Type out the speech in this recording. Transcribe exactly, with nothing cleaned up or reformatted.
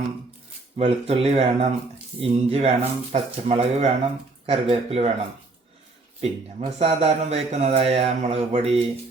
വെളുത്തുള്ളി വേണം, ഇഞ്ചി വേണം, പച്ചമുളക് വേണം, കറിവേപ്പില വേണം. പിന്നെ നമ്മൾ സാധാരണ ഉപയോഗിക്കുന്നതായ മുളക് പൊടി.